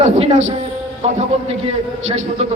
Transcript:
সিনহা সাহেব কথা বলতে গিয়ে শেষ পর্যন্ত।